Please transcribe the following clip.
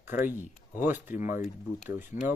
Краї гострі мають бути, ось не.